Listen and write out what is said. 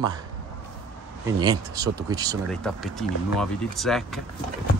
E niente, sotto qui ci sono dei tappetini nuovi di zecca.